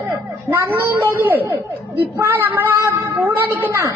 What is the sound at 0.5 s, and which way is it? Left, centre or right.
A woman's voice, right.